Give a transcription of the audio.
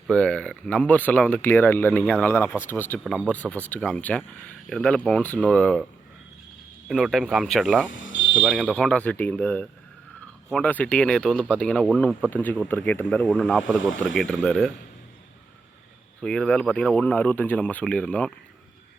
இப்போ நம்பர்ஸ் எல்லாம் வந்து கிளியராக இல்லை நீங்கள், அதனால தான் நான் ஃபஸ்ட்டு இப்போ நம்பர்ஸை ஃபஸ்ட்டு காமிச்சேன். இருந்தாலும் இப்போ ஒன்ஸ் இன்னொரு டைம் காமிச்சிடலாம். இப்போ பாருங்கள், இந்த ஹோண்டா சிட்டியை நேற்று வந்து பார்த்தீங்கன்னா 1.35க்கு ஒருத்தர் கேட்டிருந்தார், 1.40க்கு ஒருத்தர் கேட்டிருந்தார். ஸோ இருந்தாலும் பார்த்தீங்கன்னா 1.65 நம்ம சொல்லியிருந்தோம்.